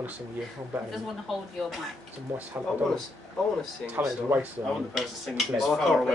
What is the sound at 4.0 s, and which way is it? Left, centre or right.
Speech, right.